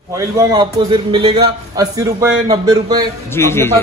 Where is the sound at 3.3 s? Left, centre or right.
Centre.